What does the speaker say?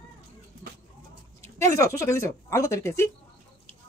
তেল দিছো, সরষে তেল দিছো, আলু ভর্তা টেস্টি।